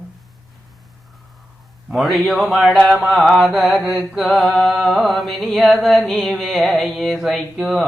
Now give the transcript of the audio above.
மொழியும் மடமாதருக்கும் இனியதனிவே இசைக்கும்.